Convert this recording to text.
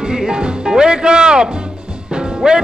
Wake up! Wake.